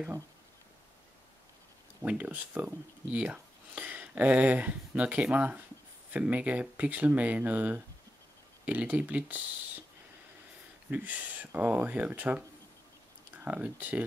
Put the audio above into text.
På. Windows Phone, yeah. Noget kamera, 5 megapixel med noget LED blitz lys, og her ved top har vi til.